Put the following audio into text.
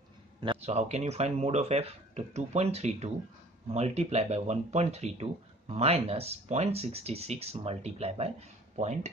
Now, so how can you find mode of f? So 2.32 multiply by 1.32 minus 0.66 multiply by 0.